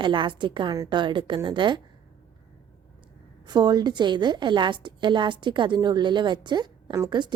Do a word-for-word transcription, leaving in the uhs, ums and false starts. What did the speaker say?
Elastic ആണ് കേട്ടോ എടുക്കുന്നത്. ഫോൾഡ് ചെയ്ത് എലാസ്റ്റിക് എലാസ്റ്റിക് അതിന്റെ ഉള്ളിൽ വെച്ച് നമുക്ക്.